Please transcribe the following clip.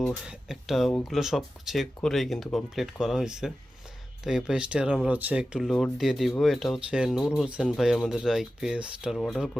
একটা ওইগুলো সব চেক করেই কিন্তু কমপ্লিট করা হয়েছে। তো এই পেজটার আমরা হচ্ছে একটু লোড দিয়ে দিব। এটা হচ্ছে নূর হোসেন ভাই আমাদের আইপিএসটার অর্ডার।